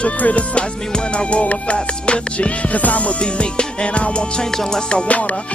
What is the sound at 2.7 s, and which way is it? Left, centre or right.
Music, left.